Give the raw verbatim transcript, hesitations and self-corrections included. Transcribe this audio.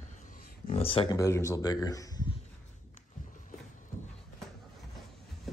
And the second bedroom's a little bigger.